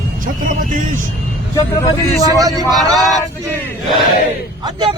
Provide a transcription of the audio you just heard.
छत्रपती छत्रपती शिवाजी महाराज की.